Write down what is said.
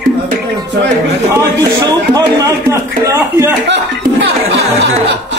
A duša upadna kraja.